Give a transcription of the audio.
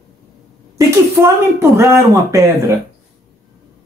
De que forma empurrar uma pedra?